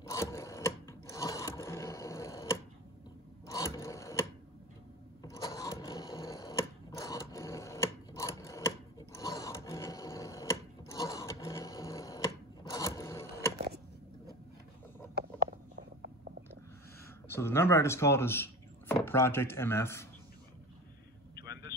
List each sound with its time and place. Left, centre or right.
0.0 s sewing machine: centre
3.4 s wood: centre
5.2 s sewing machine: centre
17.3 s speech: centre
21.4 s vehicle: left